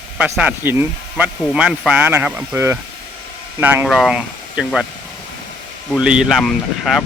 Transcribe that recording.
ปราสาทหินวัดภูม่านฟ้านะครับอำเภอ นางรองจังหวัด บุรีรัมย์นะครับ